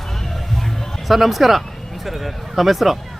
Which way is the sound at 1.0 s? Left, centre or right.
Centre.